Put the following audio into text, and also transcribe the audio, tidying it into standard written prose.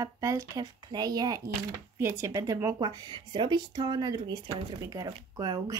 Belkę wkleję i wiecie, będę mogła zrobić to na drugiej stronie, zrobię.